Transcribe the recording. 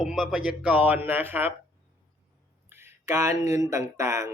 ผมมาพยากรณ์นะครับ การเงินต่างๆ